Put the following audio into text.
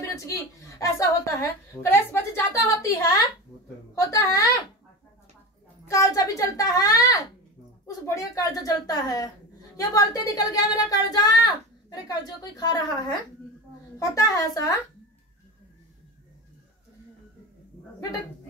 मिर्च की ऐसा होता है। कलेश बच जाता होती है, होता है। कालजा भी जलता है, उस बढ़िया कालजा जलता है। ये बोलते निकल गया मेरा कर्जा, मेरे कर्जे को ही खा रहा है। होता है ऐसा बेटा।